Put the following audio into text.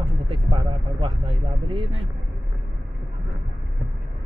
Vou ter que parar para guardar ele abrir, né?